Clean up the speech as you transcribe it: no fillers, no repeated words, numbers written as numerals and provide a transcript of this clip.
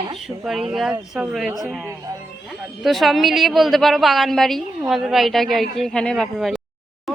সুপারি গাছ সব রয়েছে। তো সব মিলিয়ে বলতে পারো বাগান বাড়ি আমাদের বাড়িটাকে আর কি, এখানে বাপের বাড়ি।